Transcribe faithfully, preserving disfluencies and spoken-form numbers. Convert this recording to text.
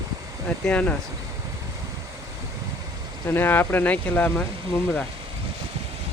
આ ત્યાંના છે. અને આ આપણે નાખેલા મમરા.